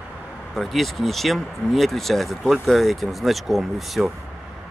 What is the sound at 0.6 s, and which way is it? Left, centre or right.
Speech, centre.